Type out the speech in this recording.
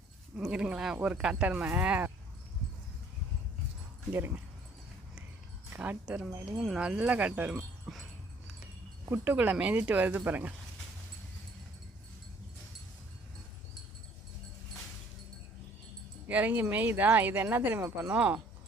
இருங்களேன், ஒரு காட்டெருமை இங்க இருங்க. காட்டெருமை இல்லைங்க, நல்ல காட்டெருமை குட்டுக்குள்ளே மேய்ஞ்சிட்டு வருது பாருங்க. இறங்கி மேயுதா? இது என்ன தெரியுமா பண்ணும்?